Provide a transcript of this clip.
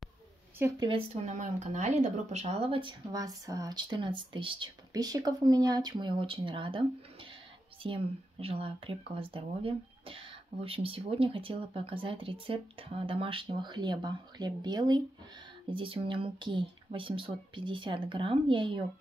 Всех приветствую на моем канале, добро пожаловать. У вас 14 тысяч подписчиков у меня, чему я очень рада. Всем желаю крепкого здоровья. В общем, сегодня хотела показать рецепт домашнего хлеба. Хлеб белый. Здесь у меня муки 850 грамм. Я ее